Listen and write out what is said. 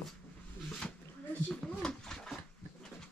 What is she doing?